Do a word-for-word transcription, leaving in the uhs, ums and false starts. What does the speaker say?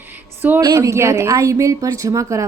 સોળ એ વિગત આ ઈમેલ પર જમા કરાવવાની.